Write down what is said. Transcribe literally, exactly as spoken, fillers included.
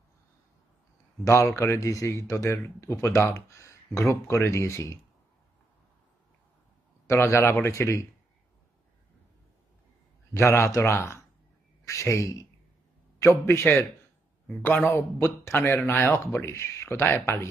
দল করে দিয়েছি, তোদের উপদল গ্রুপ করে দিয়েছি। তোরা যারা বলেছিলি, যারা তোরা সেই চব্বিশের গণ অভ্যুত্থানের নায়ক বলিস, কোথায় পালিয়ে?